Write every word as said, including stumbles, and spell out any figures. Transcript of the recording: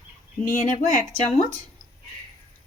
নিয়ে নেব এক চামচ।